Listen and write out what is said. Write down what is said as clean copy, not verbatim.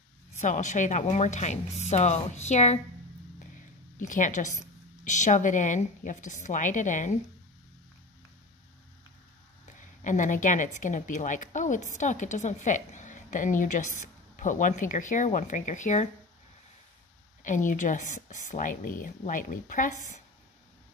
So I'll show you that one more time. So here, you can't just shove it in, you have to slide it in. And then again, it's gonna be like, oh, it's stuck, it doesn't fit. Then you just put one finger here, one finger here, and you just slightly, lightly press.